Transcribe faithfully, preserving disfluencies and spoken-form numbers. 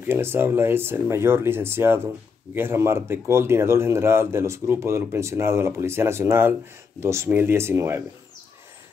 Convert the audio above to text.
Quien les habla es el mayor licenciado Guerra Marte, coordinador general de los grupos de los pensionados de la Policía Nacional dos mil diecinueve.